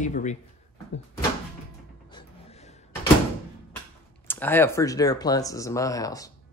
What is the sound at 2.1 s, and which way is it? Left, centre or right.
Music, centre.